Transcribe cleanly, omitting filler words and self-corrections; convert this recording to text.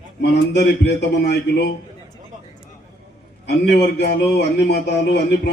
మనందరి ప్రియతమ నాయకులు, అన్ని వర్గాలు, అన్ని మతాలు, అన్ని.